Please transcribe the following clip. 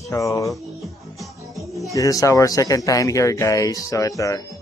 So, this is our second time here, guys. So, ito.